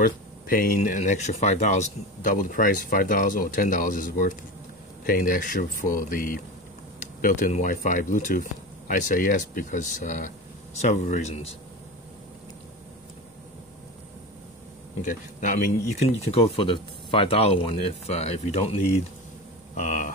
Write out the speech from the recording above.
Worth paying an extra $5, double the price, $5 or $10 is worth paying the extra for the built-in Wi-Fi Bluetooth? I say yes, because several reasons. Okay, now I mean you can go for the $5 one if you don't need